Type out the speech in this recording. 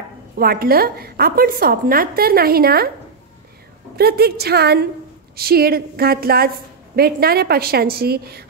वाटलं आपण स्वप्नात तर नाही ना? प्रतीक छान शीड घातलाच भेटणाऱ्या पक्ष्यांशी.